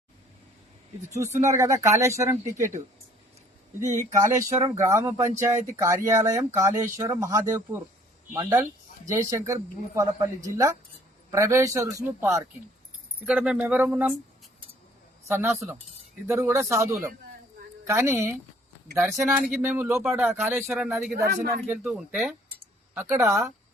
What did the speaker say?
ఇది చూస్తున్నారు కదా కాళేశ్వరం టికెట్. ఇది కాళేశ్వరం గ్రామ పంచాయతీ కార్యాలయం, కాళేశ్వరం మహాదేవ్పూర్ మండల్, జయశంకర్ భూపాలపల్లి జిల్లా, ప్రవేశ రుసుము పార్కింగ్. ఇక్కడ మేము ఎవరు ఉన్నాం? సన్నాసులం, ఇద్దరు కూడా సాధువులం. కానీ దర్శనానికి మేము లోపల కాళేశ్వరం నదికి దర్శనానికి వెళ్తూ ఉంటే అక్కడ